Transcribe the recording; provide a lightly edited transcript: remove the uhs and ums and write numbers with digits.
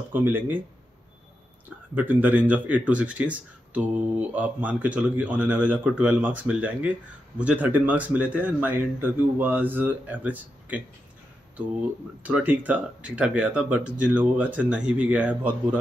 आपको मिलेंगे between the range of 8 to 16। तो आप मान के चलो कि on an average आपको 12 मार्क्स मिल जाएंगे। मुझे 13 मार्क्स मिले थे and my interview was average. Okay, तो थोड़ा ठीक था, ठीक ठाक गया था, बट जिन लोगों का अच्छा नहीं भी गया है, बहुत बुरा।